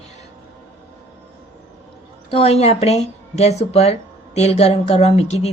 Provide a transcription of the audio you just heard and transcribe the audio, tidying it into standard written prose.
તો અહીં આપણે ગેસ ઉપર તેલ ગરમ કરવા મૂકી દીધું.